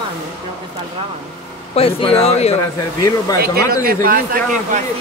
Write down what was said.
Creo que está el rábano. Pues sí, obvio. Para servirlo, para el tomate y seguir aquí.